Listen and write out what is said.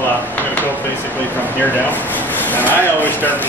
I'm going to go basically from here down, and I always start from